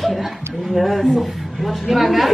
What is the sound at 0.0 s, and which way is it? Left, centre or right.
Speech, centre.